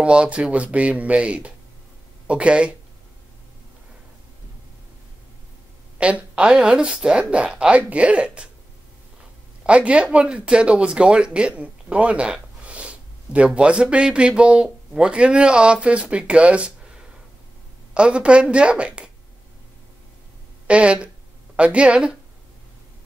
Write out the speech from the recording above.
Wild 2 was being made. Okay? And I understand that. I get it. I get what Nintendo was going at. There wasn't many people working in the office because of the pandemic. And again,